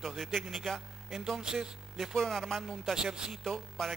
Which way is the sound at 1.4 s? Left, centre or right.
Centre.